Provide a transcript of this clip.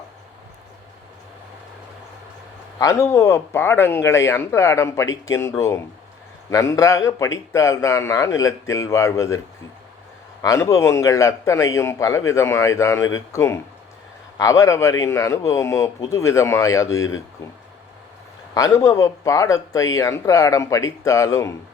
அனுபவ பாடங்களை அன்றாடம் படிக்கின்றோம். நன்றாக படித்தால்தான் நானிலத்தில் வாழ்வதற்கு. அனுபவங்கள் அத்தனையும் பலவிதமாய்தான் இருக்கும். அவரவரின் அனுபவமோ புதுவிதமாய் அது இருக்கும். அனுபவ பாடத்தை அன்றாடம் படித்தாலும்.